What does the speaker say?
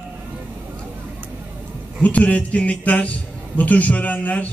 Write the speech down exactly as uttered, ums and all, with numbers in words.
Bu tür etkinlikler, bu tür şölenler.